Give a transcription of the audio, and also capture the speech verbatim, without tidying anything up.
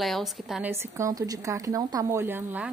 Léos que tá nesse canto de cá, que não tá molhando lá.